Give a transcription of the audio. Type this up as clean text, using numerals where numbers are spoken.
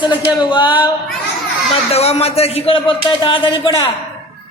তাহলে কি হবে? ওয়াও মাদ্দা। ওয়াও মাদ্দা কি করে পড়তে হয়? তাড়াতাড়ি পড়া।